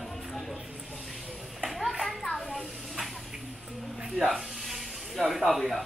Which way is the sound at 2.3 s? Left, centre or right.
Centre.